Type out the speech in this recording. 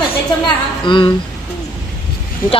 Ừ.